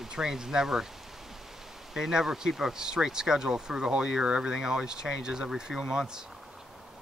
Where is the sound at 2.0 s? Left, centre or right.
Centre.